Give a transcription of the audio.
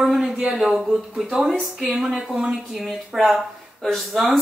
Formën e dialogut, kujtoni skemën e komunikimit, pra është dhënësi.